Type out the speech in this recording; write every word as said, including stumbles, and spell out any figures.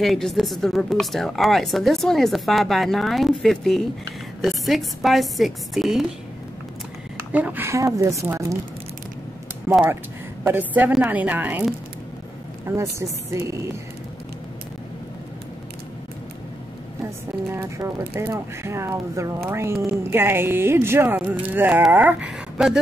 Gauges. This is the Robusto. All right, so this one is a five by nine fifty, the six by sixty. They don't have this one marked, but it's seven ninety-nine. And let's just see. That's the natural, but they don't have the ring gauge on there. But this